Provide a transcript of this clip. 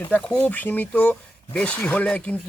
এটা খুব সীমিত, বেশি হলে কিন্তু।